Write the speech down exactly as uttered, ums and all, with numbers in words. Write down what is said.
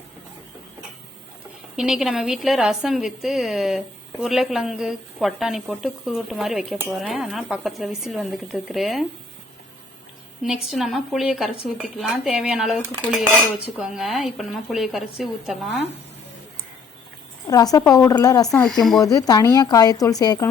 இன்றைக்கி நம்ம வீட்டில் ரசம் வித்து உருளைக்கிழங்கு பட்டாணி போட்டு கூட்டு மாதிரி வைக்க போகிறேன். அதனால் பக்கத்தில் விசில் வந்துக்கிட்டு இருக்குது. நெக்ஸ்ட் நம்ம புளியை கரைச்சி ஊற்றிக்கலாம். தேவையான அளவுக்கு புளியை ஊற வச்சுக்கோங்க. இப்போ நம்ம புளியை கரைச்சி ஊற்றலாம். ரச பவுடரில் ரசம் வைக்கும்போது தனியாக காயத்தூள் சேர்க்கணும்.